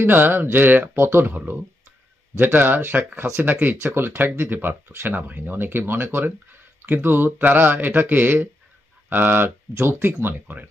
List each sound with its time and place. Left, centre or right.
0.0 s speech: right
1.3 s speech: right